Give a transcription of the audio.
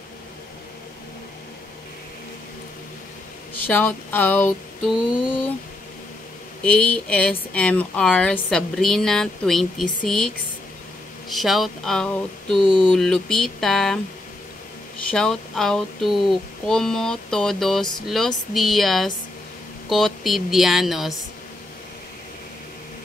Shout out to ASMR Sabrina 26. Shout out to Lupita. Shout out to Como Todos los Días Cotidianos.